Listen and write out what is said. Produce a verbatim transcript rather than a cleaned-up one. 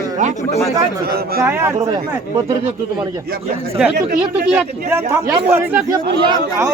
काय अडचण नाही. पत्र देतो तुम्हाला, घ्या. येतो की, येतो की, या की. या, या, या, या, या.